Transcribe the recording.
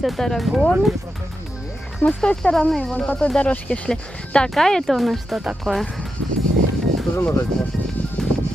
Это Арагон. Мы с той стороны, вон по той дорожке шли. Так, а это у нас что такое? Тоже нажать можно.